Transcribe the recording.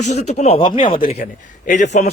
তো কোনো অভাব নেই আমাদের এখানে। এই যে ফর্মাল।